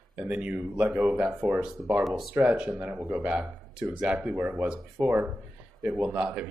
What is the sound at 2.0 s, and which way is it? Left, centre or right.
Speech, centre.